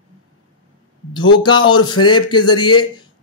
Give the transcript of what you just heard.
धोखा और फरेब के ज़रिए।